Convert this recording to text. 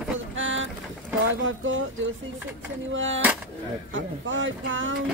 For the pair. 5 I've got. Do I see 6 anywhere? At £5.